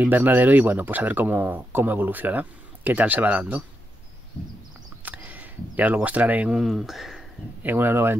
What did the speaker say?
Invernadero y bueno, pues a ver cómo evoluciona, qué tal se va dando. Ya os lo mostraré en una nueva.